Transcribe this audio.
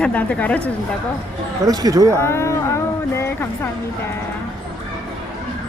나한테 가르쳐 준다고? 가르쳐줘야. 아우, 네, 감사합니다.